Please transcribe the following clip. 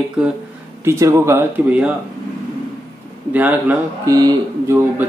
एक टीचर को कहा कि भैया ध्यान रखना कि जो।